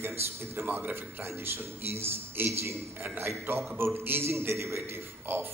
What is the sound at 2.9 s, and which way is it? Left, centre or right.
A man's voice, right.